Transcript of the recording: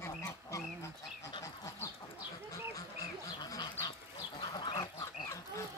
Ayan.